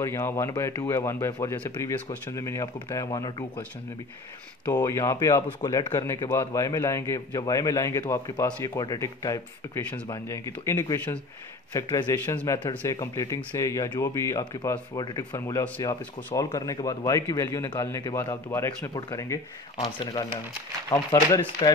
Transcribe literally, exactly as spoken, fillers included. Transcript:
यहाँ one by two है, one by four, जैसे प्रीवियस क्वेश्चन में मैंने आपको बताया वन और टू क्वेश्चन में भी। तो यहाँ पे आप उसको लेट करने के बाद y में लाएंगे, जब y में लाएंगे तो आपके पास ये quadratic type equations बन जाएंगी। तो इन equations factorisation method से, कंप्लीटिंग से, या जो भी आपके पास क्वाड्रेटिक फार्मूला है उससे आप इसको सॉल्व करने के बाद y की वैल्यू निकालने के बाद आप दोबारा x में पुट करेंगे आंसर निकालने में। हम फर्दर इस टाइप।